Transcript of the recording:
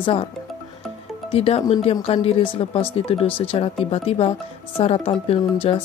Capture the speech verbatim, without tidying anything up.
Tidak mendiamkan diri selepas dituduh secara tiba-tiba, Sarah tampil menjelaskan.